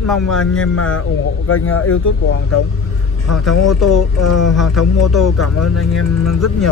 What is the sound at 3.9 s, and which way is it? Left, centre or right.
Speech, left.